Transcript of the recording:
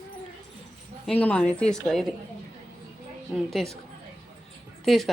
ఇంక మామి తీసుకో ఇది. తీసుకో తీసుకో.